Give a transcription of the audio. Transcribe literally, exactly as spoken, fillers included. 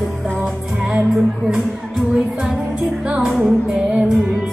จะตอบแทนบุญคุณด้วยฝันที่ต้องเป็น